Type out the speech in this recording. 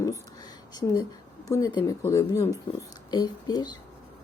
Şimdi bu ne demek oluyor biliyor musunuz? F1.